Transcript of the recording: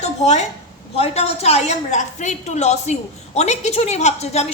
তো ভয়, ভয়টা হচ্ছে I am afraid to lose you. অনেক কিছু নিয়ে ভাবছে যে আমি।